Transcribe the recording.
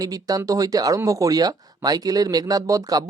বৃত্তান্ত হইতে আরম্ভ করিয়া মাইকেলের মেঘনাদবধ কাব্য।